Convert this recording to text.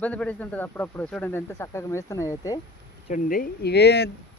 ఇబ్బంది పెడుతుంటుంది అప్పుడప్పుడు. చూడండి ఎంత చక్కగా మేస్తున్నాయి అయితే. చూడండి ఇవే.